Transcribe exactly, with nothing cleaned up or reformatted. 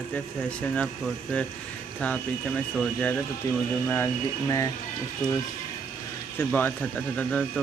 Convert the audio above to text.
Freshen up होते था P के मैं सो गया था, क्योंकि मुझे मैं आज भी मैं स्कूल से बहुत थका थका था। तो।